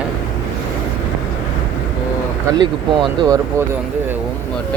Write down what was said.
இப்போது கள்ளிக்குப்பம் வந்து வரும்போது வந்து.